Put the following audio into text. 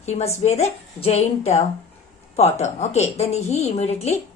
He must be the giant potter. Okay, then he immediately